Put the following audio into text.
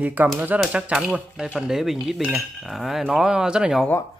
Thì cầm nó rất là chắc chắn luôn. Đây phần đế bình, đít bình này. Đấy, nó rất là nhỏ gọn.